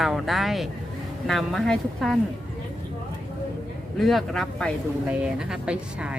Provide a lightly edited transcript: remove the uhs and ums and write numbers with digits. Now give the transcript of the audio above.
เราได้ นำมาให้ทุกท่าน เลือกรับไปดูแลนะคะ ไปใช้